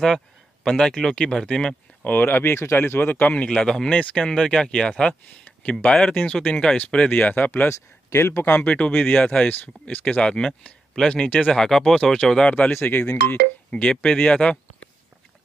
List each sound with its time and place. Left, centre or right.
0.7 s speech: centre
2.0 s speech: left
2.5 s speech: left
3.4 s speech: centre; by 7.6 s left
7.6 s speech: left
8.5 s speech: left
8.7 s speech: left
10.2 s speech: centre
11.5 s speech: centre
12.8 s speech: left
13.7 s speech: centre